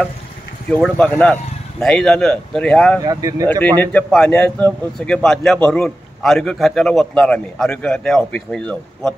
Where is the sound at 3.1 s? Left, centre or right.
Centre.